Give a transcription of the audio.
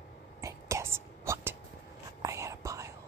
And guess what? I had a pile.